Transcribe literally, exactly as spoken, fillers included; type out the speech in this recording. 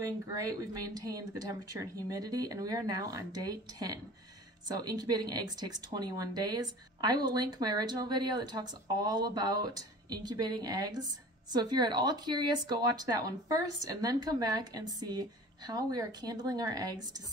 Doing great. We've maintained the temperature and humidity, and we are now on day ten. So incubating eggs takes twenty-one days. I will link my original video that talks all about incubating eggs. So if you're at all curious, go watch that one first and then come back and see how we are candling our eggs to